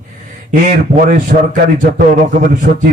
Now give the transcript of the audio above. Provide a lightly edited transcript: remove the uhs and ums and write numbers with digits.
এরপরে সরকারি যত রকমের সচিব।